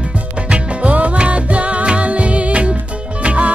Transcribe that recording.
Oh, my darling.